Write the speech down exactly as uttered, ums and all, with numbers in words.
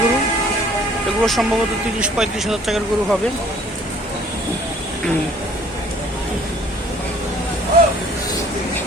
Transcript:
গরু, এগুলো সম্ভবত তিরিশ পঁয়ত্রিশ হাজার টাকার গরু হবে।